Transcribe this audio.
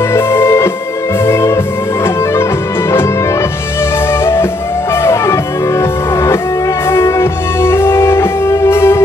(no speech)